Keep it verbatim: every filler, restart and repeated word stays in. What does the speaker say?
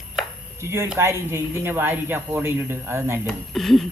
ചിജു ഒരു കാര്യം ചെയ്യും, ഇതിനെ വാരിട്ട് ആ കോടയിലിട്, അത് നല്ലത്.